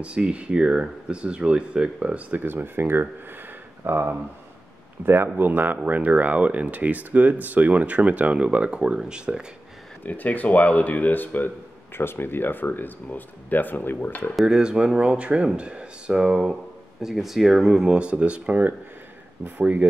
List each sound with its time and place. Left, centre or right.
0.0 s speech: centre
2.4 s speech: right; by 9.4 s centre
10.0 s speech: left
14.4 s speech: centre
17.8 s speech: centre